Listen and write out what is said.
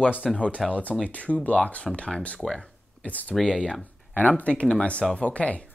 Westin Hotel. It's only 2 blocks from Times Square. It's 3 a.m. And I'm thinking to myself, okay,